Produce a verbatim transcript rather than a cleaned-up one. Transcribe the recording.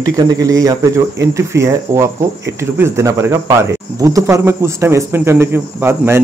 Entry करने के लिए यहाँ पे जो एंट्री फी है वो आपको एट्टी रुपीज देना पड़ेगा पर हेड। बुद्ध पार्क में कुछ टाइम स्पेंड करने के बाद मैं।